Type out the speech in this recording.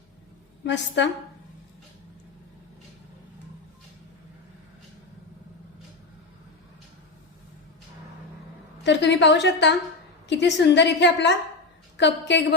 मस्त. तर तुम्ही पाहू शकता किती सुंदर इथे आपला कपकेक.